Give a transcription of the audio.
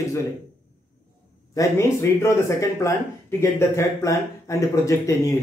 That means redraw the second plan to get the third plan and project a new.